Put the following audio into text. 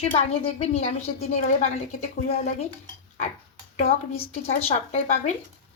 বানিয়ে দেখবেন, নিরামিষের দিনে এভাবে বানালে খেতে খুবই ভালো লাগে। আর টক মিষ্টি ঝাল সবটাই পাবেন।